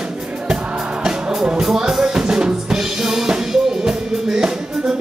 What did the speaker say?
Oh, quiet angels kept on people way to make it to the.